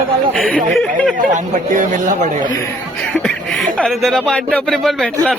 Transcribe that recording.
पानपट्टी में मिलना पड़ेगा फिर. अरे, त्याला पानटपरी पण भेटला.